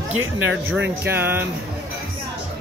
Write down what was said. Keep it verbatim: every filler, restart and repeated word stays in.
Getting our drink on.